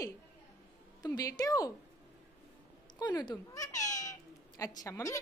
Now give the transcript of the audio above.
तुम बेटे हो? कौन हो तुम? अच्छा मम्मी।